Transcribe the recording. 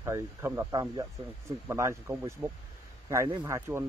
ហើយសង្ឃឹមថាតាមរយៈបណ្ដាញសង្គម Facebook ថ្ងៃនេះមហាជន។